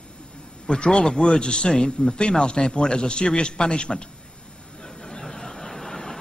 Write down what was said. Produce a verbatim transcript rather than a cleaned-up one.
Withdrawal of words is seen from a female standpoint as a serious punishment.